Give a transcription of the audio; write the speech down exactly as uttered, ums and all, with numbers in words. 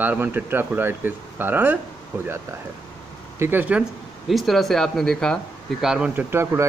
Carbon tetrachloride के कारण हो जाता है। ठीक है स्टूडेंट्स, इस तरह से आपने देखा कि कार्बन टेट्राक्लोराइड।